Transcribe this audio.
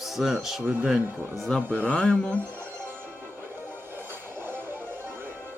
Все швиденько забираємо.